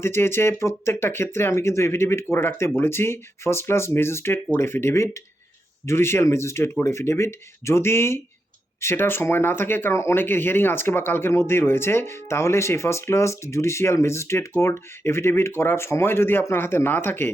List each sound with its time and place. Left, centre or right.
0.0 s speech: left
9.9 s speech: left